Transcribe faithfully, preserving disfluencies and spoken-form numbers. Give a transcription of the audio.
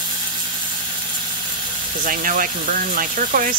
'Cause I know I can burn my turquoise.